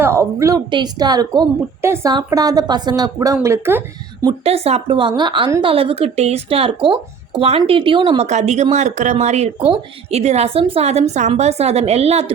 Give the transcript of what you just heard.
அவ்வளோ டேஸ்ட்டாக இருக்கும். முட்டை சாப்பிடாத பசங்க கூட உங்களுக்கு முட்டை சாப்பிடுவாங்க, அந்த அளவுக்கு டேஸ்ட்டாக இருக்கும். குவான்டிட்டியும் நமக்கு அதிகமாக இருக்கிற மாதிரி இருக்கும். இது ரசம் சாதம், சாம்பார் சாதம் எல்லாத்துக்கும்.